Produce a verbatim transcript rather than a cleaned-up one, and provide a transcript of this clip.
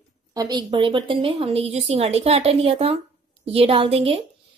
अब एक बड़े बर्तन में हमने ये जो सिंगाड़े का आटा लिया था ये डाल देंगे।